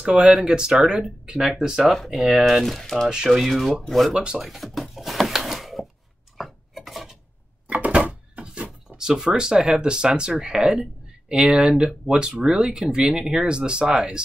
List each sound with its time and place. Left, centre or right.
0.0 s speech: centre
1.8 s speech: centre
4.1 s speech: centre
4.4 s a sound: centre
7.6 s a sound: right
8.8 s speech: centre